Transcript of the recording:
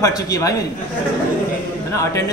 फट चुकी है भाई मेरी, है ना। अटेंडेंस।